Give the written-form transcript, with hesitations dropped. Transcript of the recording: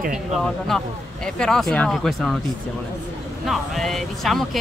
Figliuolo, no. Però che anche questa è una notizia, volendo. No, diciamo che